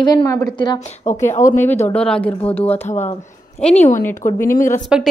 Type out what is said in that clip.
ನೀವೇನು ಮಾಡಿಬಿಡ್ತೀರಾ, ಓಕೆ ಅವ್ರು may be ದೊಡ್ಡವರಾಗಿರ್ಬೋದು ಅಥವಾ any one it could be, ನಿಮಗೆ ರೆಸ್ಪೆಕ್ಟ್.